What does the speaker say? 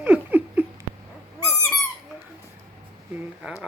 เอา